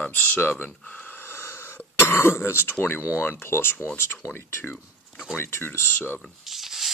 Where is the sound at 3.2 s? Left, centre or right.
Left.